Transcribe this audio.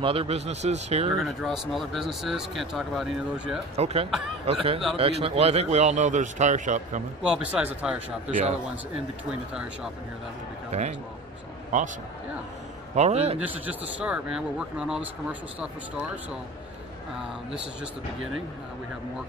Other businesses here? They're going to draw some other businesses. Can't talk about any of those yet. Okay. Okay. Excellent. Well, I think we all know there's a tire shop coming. Well, besides the tire shop, there's other ones in between the tire shop and here that will be coming as well. So. Awesome. Yeah. All right. And this is just the start, man. We're working on all this commercial stuff for Star, so this is just the beginning. We have more